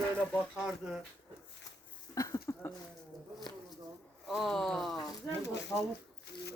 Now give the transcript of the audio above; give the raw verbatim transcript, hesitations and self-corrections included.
Böyle bakardı. Oo. Burada tavuk.